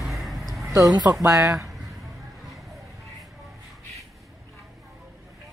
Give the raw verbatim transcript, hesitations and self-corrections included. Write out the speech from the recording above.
Tượng Phật Bà.